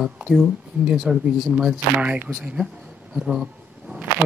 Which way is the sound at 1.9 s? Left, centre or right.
Right.